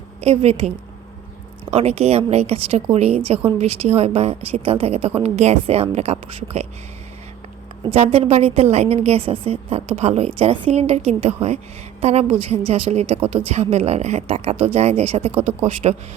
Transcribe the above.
Everything. অনেকেই আমরা এই কাজটা করি, যখন বৃষ্টি হয় বা শীতকাল থাকে তখন গ্যাসে আমরা কাপড় শুকাই। যাদের বাড়িতে লাইনের গ্যাস আছে তার তো ভালোই, যারা সিলিন্ডার কিনতে হয় তারা বুঝেন যে আসলে এটা কত ঝামেলার। হ্যাঁ, টাকা তো যায়, যায় সাথে কত কষ্ট।